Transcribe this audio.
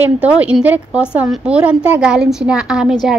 భయంతో ఇందిర కోసం ఊరంతా గాలించిన ఆమె జాడ.